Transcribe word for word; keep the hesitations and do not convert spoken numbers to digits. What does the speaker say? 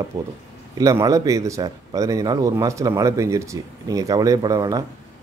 போதும். இல்லை மழை பெய்யுது சார், பதினஞ்சு நாள் ஒரு மாதத்தில் மழை பெஞ்சிருச்சு, நீங்கள் கவலையே பட வேணாம்.